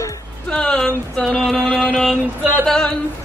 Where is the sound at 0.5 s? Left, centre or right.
Centre.